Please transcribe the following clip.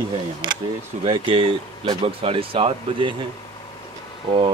है यहाँ पे सुबह के लगभग 7:30 बजे हैं और।